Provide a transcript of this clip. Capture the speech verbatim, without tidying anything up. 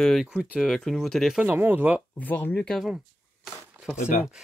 Euh, écoute, euh, avec le nouveau téléphone, normalement, on doit voir mieux qu'avant. Forcément.